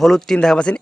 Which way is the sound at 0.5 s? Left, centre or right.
Left.